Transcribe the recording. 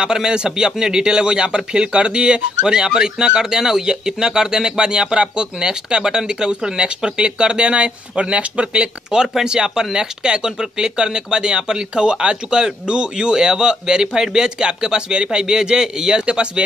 पर मैंने सभी अपने डिटेल है वो यहाँ पर फिल कर दी है और यहाँ पर इतना कर देना। इतना कर देने के बाद यहाँ पर आपको नेक्स्ट का बटन दिख रहा है, उस पर नेक्स्ट पर क्लिक कर देना है और नेक्स्ट पर क्लिक। और फ्रेंड्स यहाँ पर नेक्स्ट के आइकॉन पर क्लिक करने के बाद यहाँ पर लिखा हुआ आ चुका है do you have a verified badge, कि आपके पास वेरीफाइड बैज है, यस के पास।